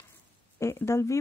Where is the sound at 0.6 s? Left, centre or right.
Left.